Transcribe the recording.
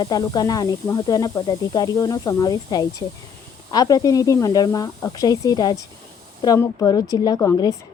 તાલુકાના અનેક મહત્વના પદાધિકારીઓનો સમાવેશ થાય છે. આ પ્રતિનિધિ મંડળમાં અક્ષયસિંહ રાજ, પ્રમુખ, ભરૂચ જિલ્લા કોંગ્રેસ.